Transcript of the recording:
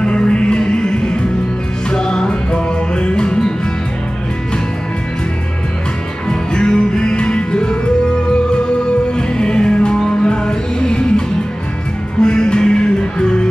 Memories start calling, you'll be doing alright with your.